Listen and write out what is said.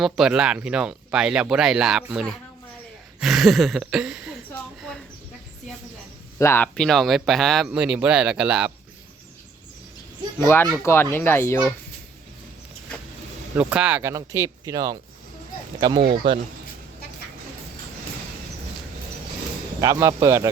มาเปิดร้านพี่น้อง ไปแล้วบ่ได้ลาบมื้อนี้ คุณสองคนจักเสียไปแล้ว ลาบพี่น้องเอ้ย ไปหามื้อนี้บ่ได้แล้วก็ลาบ มื้อวานมื้อก่อนยังได้อยู่ ลูกค้ากับน้องทิพย์พี่น้อง แล้วก็หมู่เพิ่น กลับมาเปิด